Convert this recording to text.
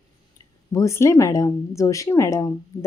Bhosale madam, Joshi madam.